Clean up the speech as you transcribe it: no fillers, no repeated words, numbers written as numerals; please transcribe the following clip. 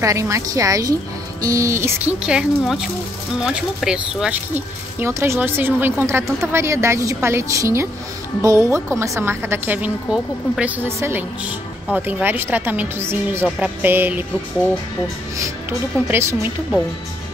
Comprarem maquiagem e skincare num ótimo preço. Eu acho que em outras lojas vocês não vão encontrar tanta variedade de paletinha boa como essa marca da Kevyn Coco, com preços excelentes. Ó, tem vários tratamentozinhos, ó, pra pele, pro corpo, tudo com preço muito bom.